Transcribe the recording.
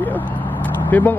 Kay bang.